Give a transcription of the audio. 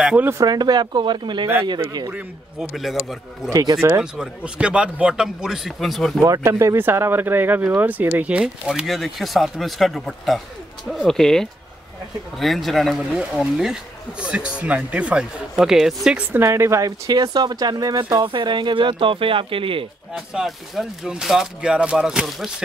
Full front पे आपको work मिलेगा, ये देखिए पूरी वो मिलेगा वर्क पूरा, ठीक है sir. Sequence work. उसके बाद बॉटम पूरी sequence work, bottom पे भी सारा वर्क रहेगा व्यूअर्स, ये देखिए। और ये देखिए साथ में इसका दुपट्टा। ओके, रेंज रहने वाली है ओनली 695। ओके, 695, 695 में तोहफे रहेंगे व्यूअर्स, तोहफे आपके लिए। ऐसा आर्टिकल जो आप 1100-1200 रुपए।